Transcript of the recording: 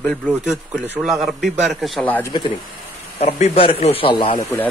بالبلوتوث بكلش. والله ربي يبارك ان شاء الله، عجبتني، ربي يبارك له ان شاء الله على كل حال.